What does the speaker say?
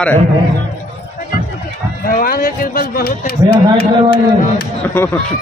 भगवान की कृपा बहुत है। भैया हाइट करवाइए।